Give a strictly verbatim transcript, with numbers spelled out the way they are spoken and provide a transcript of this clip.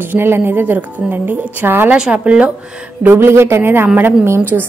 Original అనేది దొరుకుతుందండి. చాలా షాపుల్లో డూప్లికేట్ అనేది అమ్మడం మేము చూసాం.